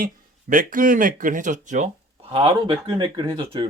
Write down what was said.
매끌매끌해졌죠. 바로 매끌매끌해졌죠.